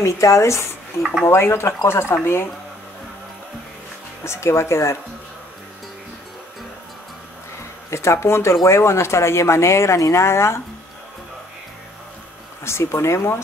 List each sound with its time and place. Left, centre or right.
0.0 s speech: left
1.2 s speech: left
4.2 s speech: left
7.9 s speech: left
12.6 s speech: left